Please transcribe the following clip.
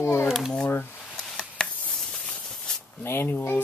More manuals.